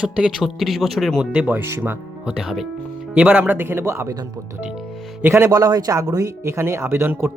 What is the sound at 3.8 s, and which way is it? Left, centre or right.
Speech, right.